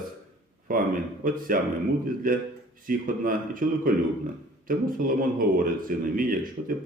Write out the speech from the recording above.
Фами, отцями, мудрість для всіх одна і чоловіколюбна. Тому Соломон говорить: сину мій, якщо ти